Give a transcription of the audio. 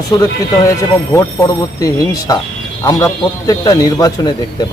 সুরক্ষিত হয়েছে এবং ভোট পরবর্তী হিংসা আমরা প্রত্যেকটা নির্বাচনে দেখতে পাই।